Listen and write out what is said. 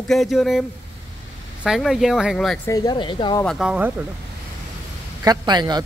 Ok chưa anh em? Sáng nay gieo hàng loạt xe giá rẻ cho bà con hết rồi đó. Khách toàn ở.